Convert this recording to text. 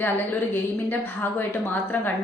അല്ലെങ്കിൽ ഒരു ഗെയിമിന്റെ ഭാഗമായിട്ട് മാത്രം കണ്ടു.